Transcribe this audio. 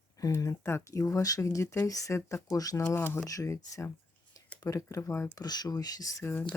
Так, і у ваших дітей все також налагоджується. Перекриваю, прошу вищі сили.